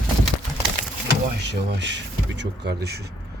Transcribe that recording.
Yavaş yavaş birçok kardeşi.